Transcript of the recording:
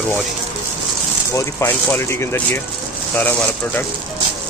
Wash. बहुत ही fine quality के अंदर ये सारा हमारा प्रोडक्ट।